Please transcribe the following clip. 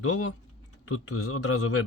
Чудово. Тут одразу видно.